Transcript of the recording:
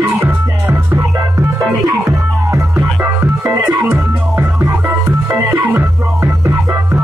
Make you go.